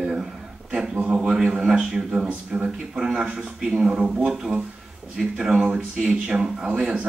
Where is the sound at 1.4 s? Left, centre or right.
Centre.